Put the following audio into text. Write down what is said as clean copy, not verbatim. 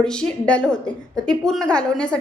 थोडीशी डल होते, तर ती पूर्ण घालवण्यासाठी.